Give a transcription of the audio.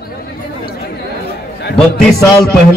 32 साल पहले।